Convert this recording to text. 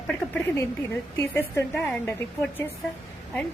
ఎప్పటికప్పటికి నేను తీసేస్తుంటా and report చేస్తా. And.